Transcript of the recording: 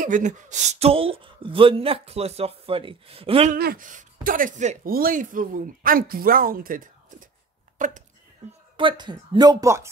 Even stole the necklace off Freddy. That is it. Leave the room. I'm grounded. But, no buts.